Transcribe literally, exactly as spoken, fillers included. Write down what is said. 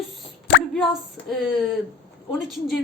Tabii biraz e, on ikinci.